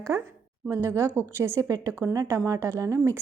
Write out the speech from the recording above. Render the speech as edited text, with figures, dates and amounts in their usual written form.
ముందుగా కుక్ చేసి పెట్టుకున్న టమాటాలను మిక్సీ.